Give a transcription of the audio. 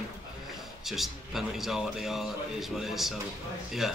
Just penalties are what they are, it is what it is. So yeah.